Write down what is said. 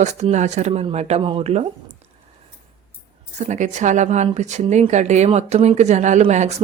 వస్తున్న ఆచారం అనమాట మా ఊర్లో. సో నాకైతే చాలా బాగా అనిపించింది. ఇంకా డే మొత్తం ఇంకా జనాలు మ్యాక్సిమం.